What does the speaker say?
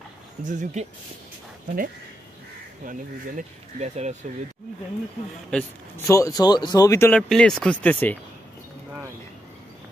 জুজুকি মানে মানে বুঝে বেচারা ছবি তোলার প্লেস খুঁজতেছে। নাই।